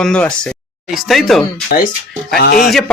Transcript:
গন্ধ আসছে, তাই তো? আর এই যে।